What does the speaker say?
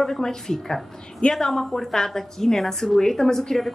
Pra ver como é que fica. Ia dar uma cortada aqui, né, na silhueta, mas eu queria ver